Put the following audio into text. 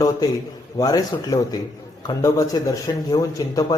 होते, वारे सुटले होते. खंडोबाचे दर्शन घेऊन चिंतोपंत.